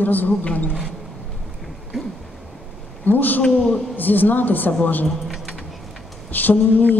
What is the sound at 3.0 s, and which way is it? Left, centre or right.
A woman's voice, left.